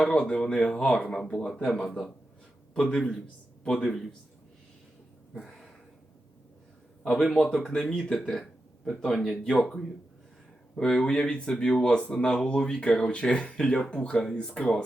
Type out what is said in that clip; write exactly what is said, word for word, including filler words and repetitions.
Роди, вони гарна була тема, да. Подивлюсь, подивлюсь. А ви маток не мітите? Питання, дякую. Ви уявіть собі, у вас на голові, короче, ляпуха із.